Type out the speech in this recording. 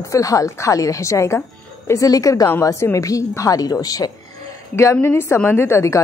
फिलहाल खाली रह जाएगा। इसे लेकर गांववासियों में भी भारी रोष है। ग्रामीणों ने संबंधित अधिकारी।